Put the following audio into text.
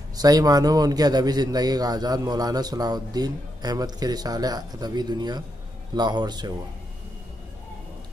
सही मानों में उनकी अदबी ज़िंदगी का आगाज़ मौलाना सलाहुद्दीन अहमद के रिसाले अदबी दुनिया लाहौर से हुआ।